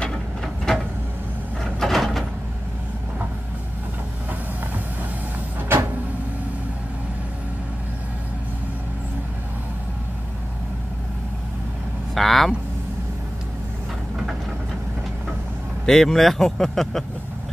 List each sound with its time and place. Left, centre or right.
0.7 s a sound: centre
5.6 s vehicle: right
12.2 s vehicle: centre
15.8 s speech: centre